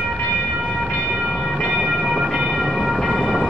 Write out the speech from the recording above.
(no speech)